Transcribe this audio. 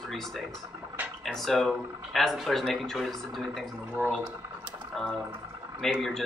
Three states. And so as the player's making choices and doing things in the world, maybe you're just